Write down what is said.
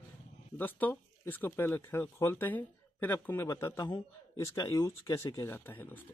दोस्तों इसको पहले खोलते हैं, फिर आपको मैं बताता हूँ इसका यूज कैसे किया जाता है। दोस्तों।